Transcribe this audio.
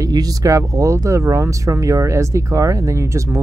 You just grab all the ROMs from your SD card and then you just move